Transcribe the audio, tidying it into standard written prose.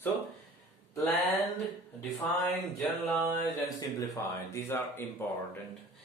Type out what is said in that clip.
So, planned, defined, generalized and simplified. These are important.